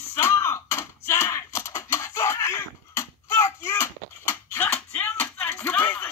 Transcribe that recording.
Stop! Zach! Fuck you! Fuck you! God damn it, Zach! You piece of